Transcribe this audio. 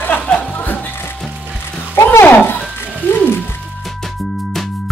어머!